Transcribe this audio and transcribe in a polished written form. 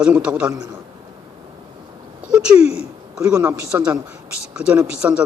자전거 타고 다니면은. 그렇지. 그리고 난 비싼 차는, 그 전에 비싼 차.